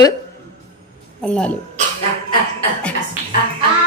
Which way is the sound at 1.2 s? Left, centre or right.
Centre.